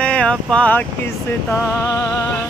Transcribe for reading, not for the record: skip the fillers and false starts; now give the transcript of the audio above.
Pakistan.